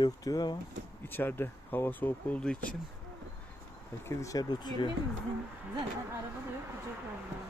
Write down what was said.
Yok diyor ama içeride hava soğuk olduğu için herkes içeride oturuyor. Zaten araba da yok, kucak olmuyor.